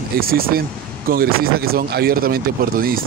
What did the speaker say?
Existen congresistas que son abiertamente oportunistas.